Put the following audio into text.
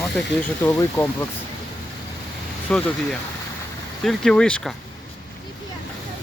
Ось такий житловий комплекс. Що тут є? Тільки вишка.